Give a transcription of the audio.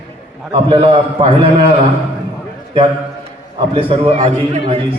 आपल्याला पाहायला मिळाला. त्यात आपले सर्व आजी माजी.